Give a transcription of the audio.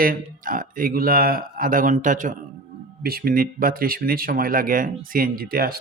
এগুলা আধা ঘন্টা 20 মিনিট বা 30 মিনিট সময় লাগে সিএনজিতে।